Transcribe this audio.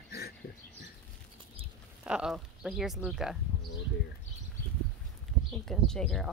Uh-oh, but here's Luca. Oh dear. Luca and Jake are